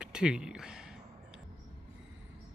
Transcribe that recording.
To you.